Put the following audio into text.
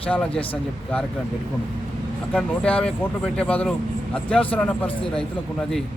ప్రక్షాళన చేస్తానని చెప్పి కార్యక్రమం పెట్టుకున్నాం. అక్కడ 150 కోట్లు పెట్టే బదులు అత్యవసరమైన పరిస్థితి రైతులకు ఉన్నది.